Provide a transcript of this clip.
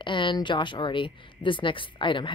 and Josh already this next item.